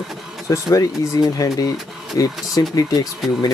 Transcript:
So it's very easy and handy. It simply takes few minutes.